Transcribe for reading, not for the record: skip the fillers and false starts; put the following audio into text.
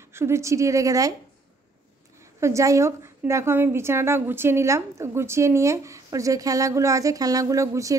শুধু ছিটিয়ে রেখে দেয়। তো যাই হোক, দেখো আমি বিছানাটা গুছিয়ে নিলাম। তো গুছিয়ে নিয়ে ওর যে খেলনাগুলো আছে খেলনাগুলো গুছিয়ে।